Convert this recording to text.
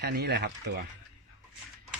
ค่นี้เลยครับตัว